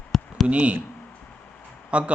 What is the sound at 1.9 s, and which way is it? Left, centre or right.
Speech, right.